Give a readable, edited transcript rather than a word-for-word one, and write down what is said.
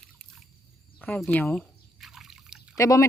ข้าวเหนียว แต่บ่แม่น